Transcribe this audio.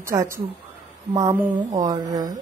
चाचू, मामू और।